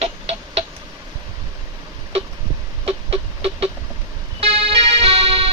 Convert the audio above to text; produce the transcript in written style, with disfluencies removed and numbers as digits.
(no speech)